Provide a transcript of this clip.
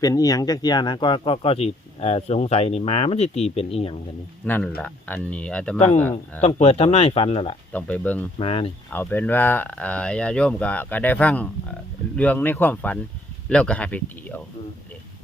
เป็นอีหยังจักเที่ยนะก็สิสงสัยนี่หมามันสิตีเป็นอีหยังกันนี่ นั่นล่ะ อันนี้อาตมา ต้อง ก็ ต้องเปิดทำนายฝันแล้วล่ะ ต้องไปเบิ่ง หมานี่ เอาเป็นว่าญาติโยมก็ได้ฟังเรื่องในความฝัน แล้วก็ให้ไปตีเอา